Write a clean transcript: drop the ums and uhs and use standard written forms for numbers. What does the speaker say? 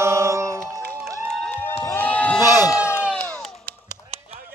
Vâng.